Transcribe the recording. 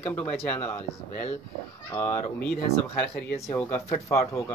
Welcome to my channel, all is well. और उम्मीद है सब खैर खैरियत से होगा, फिट फाट होगा।